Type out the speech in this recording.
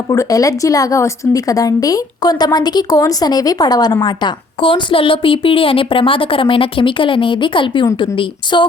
అప్పుడు ఎలర్జీ లాగా వస్తుంది కదండి. కొంతమందికి కోన్స్ అనేవి పడవన్నమాట. కోన్స్లలో పీపీడీ అనే ప్రమాదకరమైన కెమికల్ అనేది కలిపి ఉంటుంది. సో